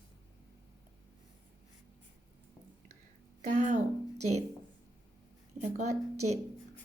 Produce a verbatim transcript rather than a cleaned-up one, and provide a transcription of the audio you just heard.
เก้า เจ็ด แล้วก็เจ็ด